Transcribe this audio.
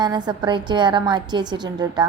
ഞാൻ സെപ്പറേറ്റ് വേറെ മാറ്റി വെച്ചിട്ടുണ്ട് കേട്ടോ.